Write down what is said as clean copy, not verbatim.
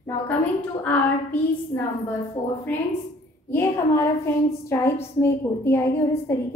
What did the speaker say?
Now coming to our piece number 4 friends, ये हमारा friends stripes में कुर्ती आएगी और इस तरीके।